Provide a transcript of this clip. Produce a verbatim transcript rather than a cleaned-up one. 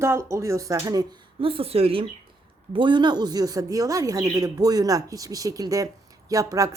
Dal oluyorsa, hani nasıl söyleyeyim, boyuna uzuyorsa diyorlar ya, hani böyle boyuna hiçbir şekilde yaprak.